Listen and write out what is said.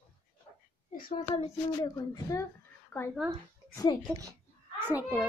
Esma tabletini buraya koymuştu galiba. Sineklik. Sinekleri.